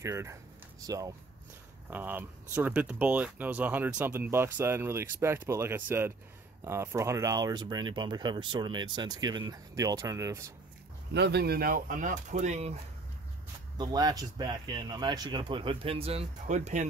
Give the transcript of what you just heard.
Secured. So, sort of bit the bullet. That was 100 something bucks I didn't really expect, but like I said, for $100, a brand new bumper cover sort of made sense given the alternatives. Another thing to note, I'm not putting the latches back in. I'm actually going to put hood pins in. Hood pin.